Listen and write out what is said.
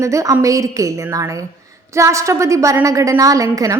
അമേരിക്കയിൽ നിന്നാണ്. രാഷ്ട്രപതി ഭരണഘടനാ ലംഘനം.